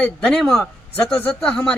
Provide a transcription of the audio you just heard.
दनेम जत जत हमार।